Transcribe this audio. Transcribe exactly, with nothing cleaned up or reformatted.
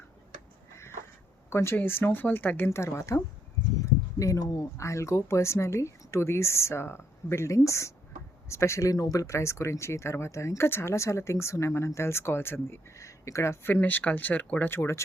కొంచెం ఈ స్నోఫాల్ తగ్గిన తర్వాత నేను I will go personally to these buildings, specially Nobel Prize గురించి. తర్వాత ఇంకా చాలా చాలా థింగ్స్ ఉన్నాయి మనం తెలుసుకోవాల్సింది. ఇక్కడ ఫిన్నిష్ కల్చర్ కూడా చూడొచ్చు.